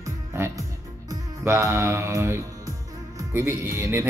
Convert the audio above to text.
Đấy. Và quý vị liên hệ.